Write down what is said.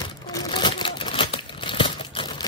このボロボロ。